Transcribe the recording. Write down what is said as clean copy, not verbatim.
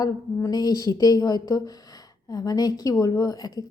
মানে এই শীতেই হয়তো মানে কি বলবো, এক।